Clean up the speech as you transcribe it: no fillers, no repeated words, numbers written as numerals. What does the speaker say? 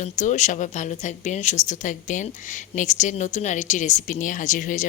তো সবাই ভালো থাকবেন, সুস্থ থাকবেন। নেক্সটে নতুন আরেকটি রেসিপি নিয়ে হাজির হয়ে যাব।